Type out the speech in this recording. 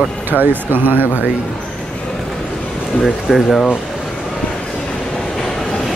28 कहाँ है भाई, देखते जाओ।